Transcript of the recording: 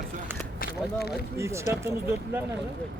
İlk çıkarttığımız dörtlüler nerede?